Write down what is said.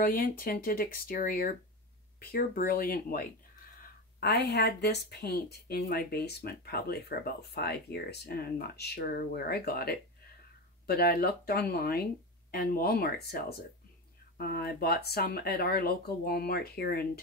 Brilliant Tinted Exterior Pure Brilliant White. I had this paint in my basement probably for about 5 years, and I'm not sure where I got it, but I looked online and Walmart sells it. I bought some at our local Walmart here in